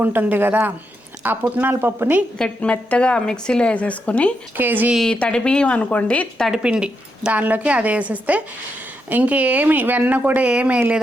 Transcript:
ఉంటుంది కదా, ఆ పుట్నాల పప్పుని మెత్తగా మిక్సీలో వేసేసుకుని కేజీ తడిబియ్యం అనుకోండి, తడిపిండి దానిలోకి అది వేసేస్తే ఇంకేమి వెన్న కూడా ఏమి వేయలేదు.